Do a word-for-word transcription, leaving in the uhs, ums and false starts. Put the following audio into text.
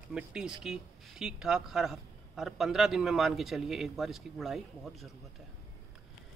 मिट्टी इसकी ठीक ठाक हर हर पंद्रह दिन में मान के चलिए एक बार इसकी गुड़ाई बहुत ज़रूरत है।